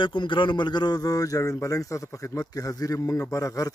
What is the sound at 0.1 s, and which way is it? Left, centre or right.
A man's voice, left.